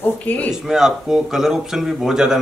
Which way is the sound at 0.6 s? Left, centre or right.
Centre.